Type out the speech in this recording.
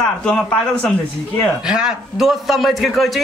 तू हमरा पागल समझै छी की? हां दोस्त समझ के कहै छी।